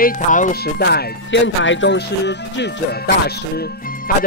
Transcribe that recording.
隋唐时代，天台宗师智者大师，他的。